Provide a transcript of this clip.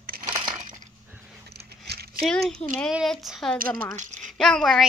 Soon he made it to the mine. Don't worry.